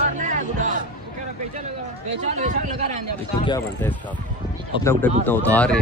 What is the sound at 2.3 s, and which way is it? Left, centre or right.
Speech, right.